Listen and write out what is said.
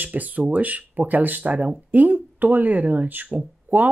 Pessoas, porque elas estarão intolerantes com